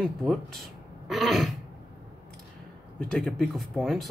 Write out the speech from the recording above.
Input, we take a pick of points.